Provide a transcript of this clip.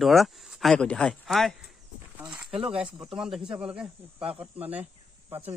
দৰা হাই কৈ দিয়া, হাই। হাই। হেল্ল' গাইছ, বৰ্তমান দেখিছে আপোনালোকে পাৰ্কত মানে।